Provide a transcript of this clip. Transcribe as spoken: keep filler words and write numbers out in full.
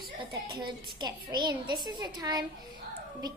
But the kids get free, and this is a time.